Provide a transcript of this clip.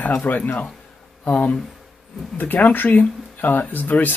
Have right now. The gantry is very